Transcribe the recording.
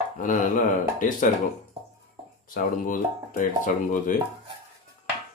ஆனால் நல்லா டேஸ்ட்டாக இருக்கும் சாப்பிடும்போது, எடுத்து சாப்பிடும்போது.